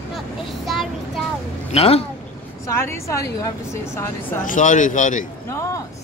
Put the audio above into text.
No, it's sorry, sorry. Huh? Sorry, sorry. You have to say sorry, sorry. Sorry, sorry. No.